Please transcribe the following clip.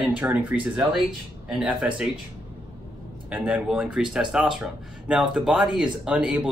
In turn increases LH and FSH, and then will increase testosterone. Now, if the body is unable